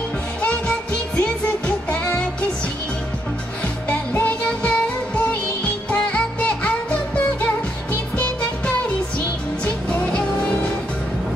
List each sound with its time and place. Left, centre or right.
0.4 s music: centre
3.9 s music: left
9.8 s music: centre